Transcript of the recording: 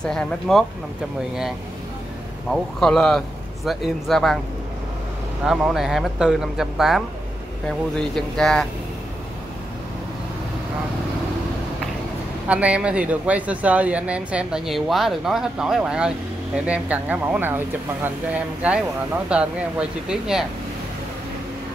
Xe 2m1 510 ngàn. Mẫu Color in Japan. Đó, mẫu này 2m4 580. Phen Fuji chân K. Đó. Anh em thì được quay sơ sơ thì anh em xem, tại nhiều quá được nói hết nổi các bạn ơi. Thì anh em cần cái mẫu nào thì chụp màn hình cho em cái hoặc là nói tên cái em quay chi tiết nha.